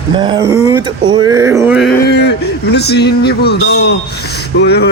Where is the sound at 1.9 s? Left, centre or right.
Left.